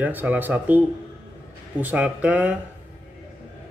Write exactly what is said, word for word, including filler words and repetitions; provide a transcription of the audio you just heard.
Ya, salah satu pusaka.